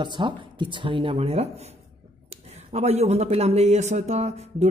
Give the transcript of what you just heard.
छ कि छैन भनेर। अब योभन्दा पहिला हामीले यसो त।